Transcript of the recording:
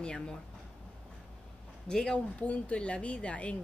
Mi amor. Llega un punto en la vida en